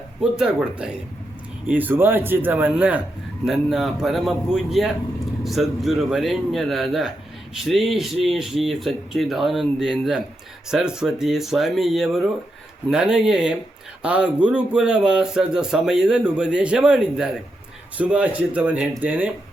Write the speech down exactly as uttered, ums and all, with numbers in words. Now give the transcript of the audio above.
ಉತ್ತರ ಕೊಡ್ತಾ ಇದೆ. ಈ ಸುಭಾಷಿತವನ್ನು ನನ್ನ ಪರಮ ಪೂಜ್ಯ ಸದ್ಗುರು ವರೇಣ್ಯರಾದ ಶ್ರೀ ಶ್ರೀ ಶ್ರೀ ಸಚ್ಚಿದಾನಂದೇಂದ್ರ ಸರಸ್ವತಿ ಸ್ವಾಮೀಜಿಯವರು ನನಗೆ ಆ ಗುರುಕುಲವಾಸದ ಸಮಯದಲ್ಲಿ ಉಪದೇಶ ಮಾಡಿದ್ದಾರೆ. ಸುಭಾಷಿತವನ್ನು ಹೇಳ್ತೇನೆ.